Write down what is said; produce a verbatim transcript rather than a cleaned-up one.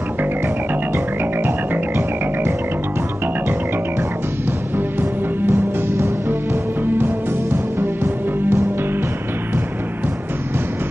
(no speech)